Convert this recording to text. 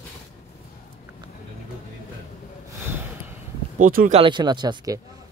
প্রচুর কালেকশন আছে আজকে।